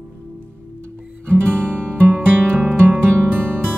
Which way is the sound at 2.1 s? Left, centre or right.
Right.